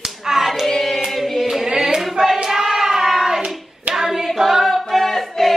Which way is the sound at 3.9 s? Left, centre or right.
Centre.